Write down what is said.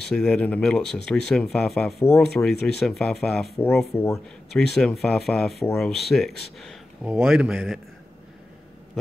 See that in the middle, it says 3755403, 3755404, 3755406. Well, wait a minute.